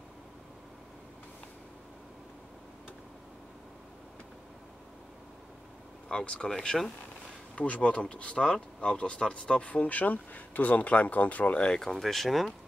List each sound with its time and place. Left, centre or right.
6.0 s speech: centre
7.5 s speech: left
11.6 s speech: centre